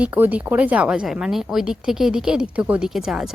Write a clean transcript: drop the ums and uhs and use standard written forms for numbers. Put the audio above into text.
ওদিক করে যাওয়া যায়, মানে ওই দিক থেকে এদিকে, এদিক থেকে ওদিকে যাওয়া যায়।